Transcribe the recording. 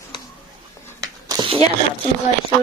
Diğer kartımızı açıyoruz.